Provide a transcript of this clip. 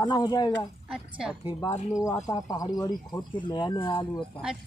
हो जाएगा। अच्छा। और फिर बाद में वो आता है पहाड़ी वहाड़ी खोद के नया नया आलू होता है।